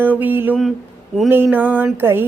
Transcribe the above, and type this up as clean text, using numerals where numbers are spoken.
உனை நான் கை.